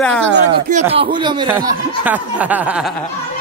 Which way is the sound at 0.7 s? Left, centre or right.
Right.